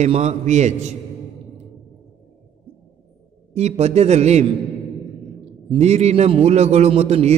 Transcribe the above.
Hema VH. ಈ ಪದ್ಯದಲ್ಲಿ ನೀರಿನ ಮೂಲಗಳು ಮತ್ತು.